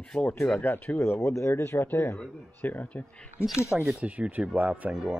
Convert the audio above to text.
Floor too. I got two of them. Well, there it is right there. Right there. See it right there? Let me see if I can get this YouTube live thing going.